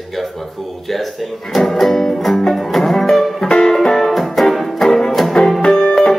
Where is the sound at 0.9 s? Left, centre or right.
Centre.